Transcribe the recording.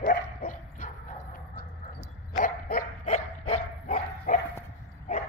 (no speech)